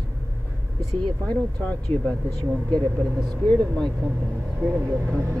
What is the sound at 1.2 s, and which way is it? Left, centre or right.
Speech, centre.